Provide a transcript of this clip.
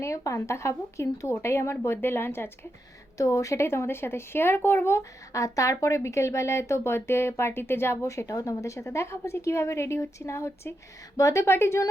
পান্তা খাবো, কিন্তু ওটাই আমার বার্থডে লাঞ্চ আজকে, তো সেটাই তোমাদের সাথে শেয়ার করব। আর তারপরে বিকেলবেলায় তো বার্থডে পার্টিতে যাব, সেটাও তোমাদের সাথে দেখাবো যে কীভাবে রেডি হচ্ছি না হচ্ছি। বার্থডে পার্টির জন্য।